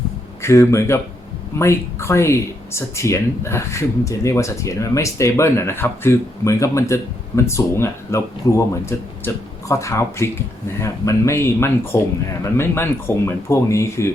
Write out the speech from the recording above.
คือเหมือนกับไม่ค่อยเสถียรคือมันจะเรียกว่าเสถียรมันไม่ stable นะครับ คือเหมือนกับมันสูงอ่ะเรากลัวเหมือนจะข้อเท้าพลิกนะฮะมันไม่มั่นคงนะฮะมันไม่มั่นคงเหมือนพวกนี้คือ